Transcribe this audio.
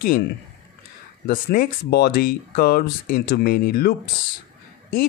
Skin. The snake's body curves into many loops.